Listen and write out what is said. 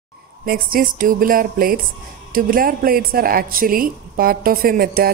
Next is tubular plates. Tubular plates are actually part of a metallic